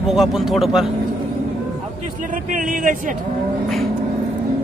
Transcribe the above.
बघू आपण थोडंफार. 30 लिटर पिळली गाय शेठ.